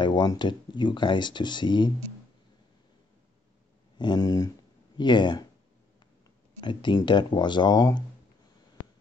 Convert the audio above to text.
I wanted you guys to see. And yeah, I think that was all.